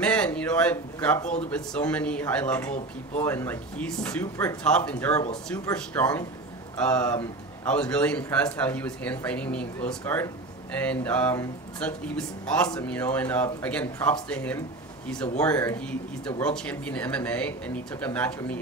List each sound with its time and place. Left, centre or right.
0.0 s a man's voice: centre
5.1 s speech: left
5.5 s a man's voice: centre